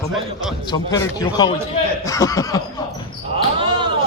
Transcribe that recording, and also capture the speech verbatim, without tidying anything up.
전패를 기록하고 있.